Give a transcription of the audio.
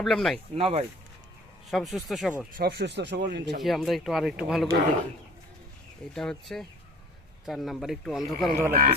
Problem নাই? না ভাই। সব সুস্থ সবল? সব সুস্থ সবল। দেখি আমরা একটু আর একটু ভালো করে দেখি। এটা হচ্ছে 4 নাম্বার, একটু অন্ধকার অন্ধকার লাগতেছে।